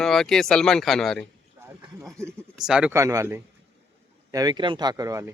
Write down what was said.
કે સલમાન ખાન વાળી, શાહરુખ ખાન વાળી યા વિક્રમ ઠાકોર વાળી?